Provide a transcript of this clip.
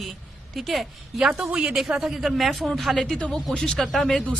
ठीक है, या तो वो ये देख रहा था कि अगर मैं फोन उठा लेती तो वो कोशिश करता मेरे दूसरे।